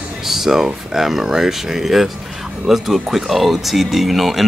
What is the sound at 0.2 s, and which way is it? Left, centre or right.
Speech, centre.